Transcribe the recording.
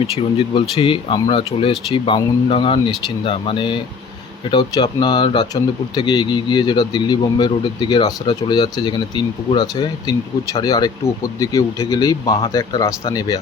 চিরঞ্জিত বলছি। আমরা চলে এসেছি বামুনডাঙ্গা নিশ্চিন্দা, মানে এটা হচ্ছে আপনার রাজচন্দ্রপুর থেকে এগিয়ে গিয়ে যেটা দিল্লি বোম্বে রোডের দিকে রাস্তাটা চলে যাচ্ছে, যেখানে তিন পুকুর আছে। তিন পুকুর ছাড়িয়ে আরেকটু উপর দিকে উঠে গেলেই বাঁ হাতে একটা রাস্তা নেবে।